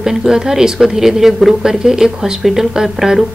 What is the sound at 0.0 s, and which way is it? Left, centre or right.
A woman's voice, centre.